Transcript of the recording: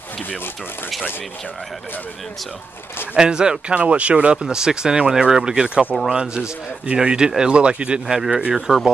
be able to throw it for a strike in any count I had to have it in. So. And is that kind of what showed up in the sixth inning when they were able to get a couple runs? Is, you know, you didn't, it looked like you didn't have your curveball.